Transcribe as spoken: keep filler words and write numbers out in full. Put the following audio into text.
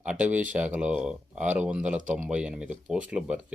అటవీ శాఖలో ఆరు వందల తొంభై ఎనిమిది పోస్టులు భర్తీ.